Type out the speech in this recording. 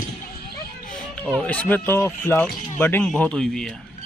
और इसमें तो फ्लावर बडिंग बहुत हुई हुई है।